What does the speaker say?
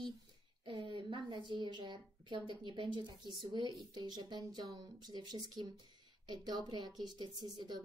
I mam nadzieję, że piątek nie będzie taki zły i tutaj, że będą przede wszystkim dobre jakieś decyzje, dobre.